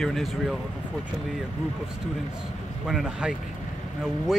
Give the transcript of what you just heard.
Here in Israel, unfortunately, a group of students went on a hike and away.